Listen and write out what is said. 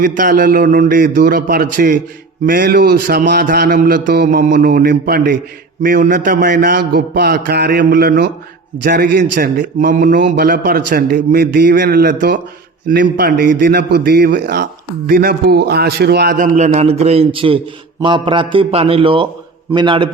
జీవితాలలో నుండి దూరపరిచి మేలు సమాధానములతో మమ్మను నింపండి. మీ ఉన్నతమైన గొప్ప కార్యములను జరిగించండి. మమ్మను బలపరచండి. మీ దీవెనలతో నింపండి. ఈ దినపు ఆశీర్వాదములను అనుగ్రహించి మా ప్రతి పనిలో మీ నడిపి.